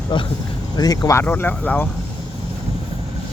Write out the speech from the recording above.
อันนี้กวาดรถแล้วเรา